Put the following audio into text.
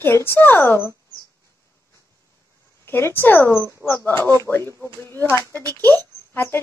খেলছো? খেলছো? বাবা, ও বলি বলি, হাতটা দেখি, হাতটা।